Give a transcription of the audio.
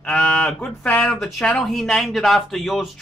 Good fan of the channel. He named it after yours